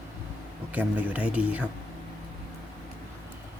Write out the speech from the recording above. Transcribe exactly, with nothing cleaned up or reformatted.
โปรแกรมเราอยู่ได้ดีครับ